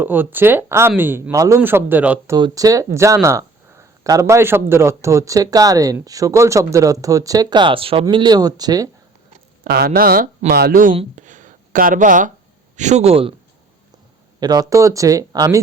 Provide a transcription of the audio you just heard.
হচ্ছে আমি, মালুম শব্দের অর্থ হচ্ছে জানা, কারবাই শব্দের অর্থ হচ্ছে কারেন্ট, সকল শব্দের অর্থ হচ্ছে কাজ। সব মিলিয়ে হচ্ছে আনা মালুম কারবা সুগোল। এর অর্থ হচ্ছে আমি।